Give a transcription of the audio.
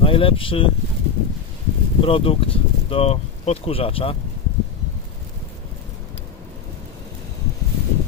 Najlepszy produkt do podkurzacza.